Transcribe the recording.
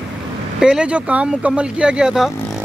पहले जो काम मुकम्मल किया गया था।